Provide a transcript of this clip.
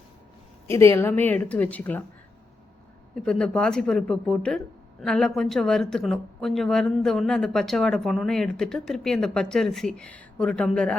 இதை எல்லாமே எடுத்து வச்சுக்கலாம். இப்போ இந்த பாசிப்பருப்பை போட்டு நல்லா கொஞ்சம் வறுத்துக்கணும். கொஞ்சம் வறுந்த உடனே அந்த பச்சை வாடை போனோடனே எடுத்துகிட்டு திருப்பி அந்த பச்சரிசி ஒரு டம்ளர்.